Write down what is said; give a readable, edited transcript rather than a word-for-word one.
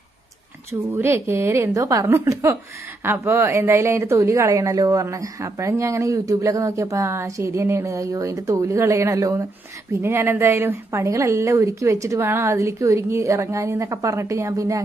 ചൂരെ കേരെ എന്തോ പറഞ്ഞു കേട്ടോ. അപ്പോൾ എന്തായാലും അതിന്റെ തൊലി കളയണല്ലോ പറഞ്ഞ്. അപ്പോഴും ഞാൻ അങ്ങനെ യൂട്യൂബിലൊക്കെ നോക്കിയപ്പോൾ ആ ശരി തന്നെയാണ്, അയ്യോ അതിന്റെ തൊലി കളയണല്ലോ എന്ന്. പിന്നെ ഞാൻ എന്തായാലും പണികളെല്ലാം ഒരുക്കി വെച്ചിട്ട് വേണം അതിലേക്ക് ഒരുങ്ങി ഇറങ്ങാൻ എന്നൊക്കെ പറഞ്ഞിട്ട് ഞാൻ പിന്നെ.